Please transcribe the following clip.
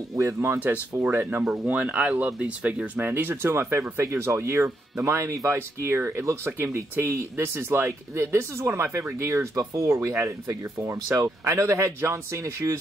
with Montez Ford at number 1. I love these figures, man. These are two of my favorite figures all year. The Miami Vice gear, it looks like MDT. This is one of my favorite gears before we had it in figure form. So I know they had John Cena shoes.